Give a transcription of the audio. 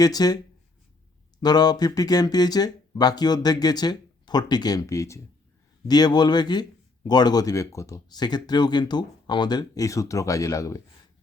গেছে ধরো 50 kmph, বাকি অর্ধেক গেছে 40 kmph, দিয়ে বলবে কি গড় গতিবেগ কত। সেক্ষেত্রেও কিন্তু আমাদের এই সূত্র কাজে লাগবে।